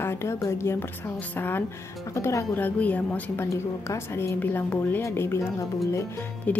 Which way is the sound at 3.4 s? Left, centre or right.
Left.